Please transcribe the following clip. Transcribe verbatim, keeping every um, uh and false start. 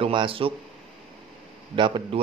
Masuk dapat dua.